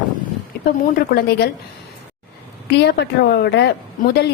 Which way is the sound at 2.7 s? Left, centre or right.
Left.